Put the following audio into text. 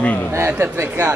Te tre.